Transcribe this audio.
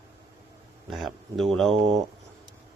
นะครับ ดูแล้ว